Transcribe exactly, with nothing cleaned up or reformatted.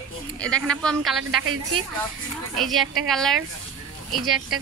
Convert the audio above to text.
এই দেখেন আপু, আমি কালারটা দেখা দিচ্ছি। এই যে একটা কালার, এই যে একটা।